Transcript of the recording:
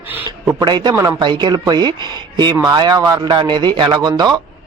ఇప్పుడైతే మనం పైకి వెళ్ళిపోయి ఈ మాయా వరల్డ్ అనేది ఎలాగుందో.